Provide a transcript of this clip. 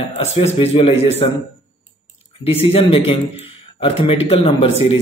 Space visualization, decision making, arithmetical number series.